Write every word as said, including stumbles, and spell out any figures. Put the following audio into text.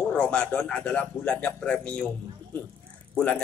Ramadan adalah bulannya premium. Bulannya.